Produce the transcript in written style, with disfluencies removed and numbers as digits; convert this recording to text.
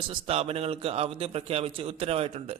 സ്ഥാപനങ്ങൾക്ക് അവധി പ്രഖ്യാപിച്ച് ഉത്തരവായിട്ടുണ്ട്.